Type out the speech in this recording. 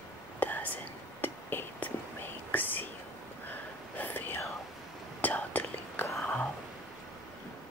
Doesn't it makes you feel totally calm?